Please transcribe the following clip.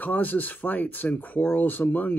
Causes fights and quarrels among